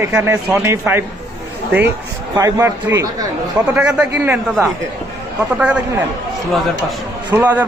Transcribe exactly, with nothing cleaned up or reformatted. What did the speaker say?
এখানে Sony five five Mark three কত টাকাতে কিনলেন দাদা? কত টাকাতে কিনলেন? ষোলো হাজার পাঁচশো। ষোলো হাজার।